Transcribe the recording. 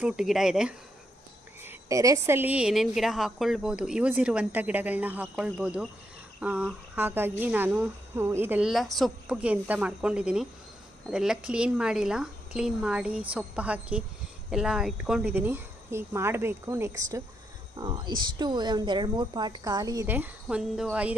Fruit ಗಿಡ ಇದೆ. ಟೆರೆಸಲ್ಲಿ ಏನೇನು ಗಿಡ ಹಾಕ್ಕೊಳ್ಬೋದು, ಯೂಸ್ ಇರುವಂಥ ಗಿಡಗಳನ್ನ ಹಾಕ್ಕೊಳ್ಬೋದು. ಹಾಗಾಗಿ ನಾನು ಇದೆಲ್ಲ ಸೊಪ್ಪಿಗೆ ಅಂತ ಮಾಡ್ಕೊಂಡಿದ್ದೀನಿ. ಅದೆಲ್ಲ ಕ್ಲೀನ್ ಮಾಡಿಲ್ಲ, ಕ್ಲೀನ್ ಮಾಡಿ ಸೊಪ್ಪು ಹಾಕಿ ಎಲ್ಲ ಇಟ್ಕೊಂಡಿದ್ದೀನಿ. ಈಗ ಮಾಡಬೇಕು ನೆಕ್ಸ್ಟು. ಇಷ್ಟು ಒಂದು 2-3 ಪಾಟ್ ಖಾಲಿ ಇದೆ, ಒಂದು 5.